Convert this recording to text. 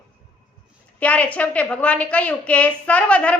ત્યારે છેવટે ભગવાને કહ્યું કે સર્વધર્મ.